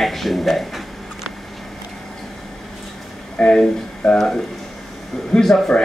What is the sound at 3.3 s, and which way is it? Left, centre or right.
Speech, centre.